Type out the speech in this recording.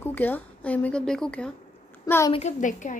देखूँ क्या eye makeup, देखूँ क्या मैं आई मेकअप देख के आई।